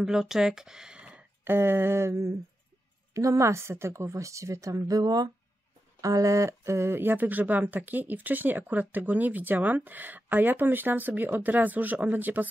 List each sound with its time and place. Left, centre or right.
0.0 s speech: centre
1.4 s speech: right
3.2 s a woman's voice: right
5.9 s speech: right